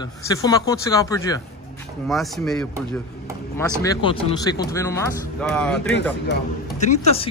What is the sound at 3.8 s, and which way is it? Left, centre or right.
Speech, centre.